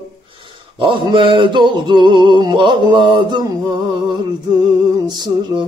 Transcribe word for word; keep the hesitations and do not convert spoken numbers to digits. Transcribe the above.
Ahmet oldum ağladım ardın sıra.